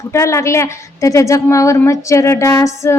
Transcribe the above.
फुटा लागल्या तर त्या जखमावर मच्छर, डास.